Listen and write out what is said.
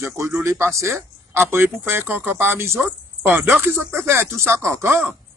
Koz lo lepase, apre i pou fer kankan parmi zot. Pandan ki zot pe fer tou sa kankan,